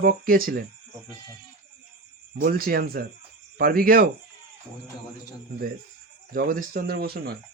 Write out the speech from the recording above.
বক কে ছিলেন? বলছি অ্যান্সার, পারবি কেউ? বেশ, জগদীশচন্দ্র বসু নয়।